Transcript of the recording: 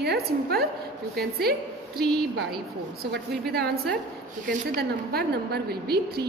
Here simple, you can say 3 by 4. So what will be the answer? You can say the number will be 3.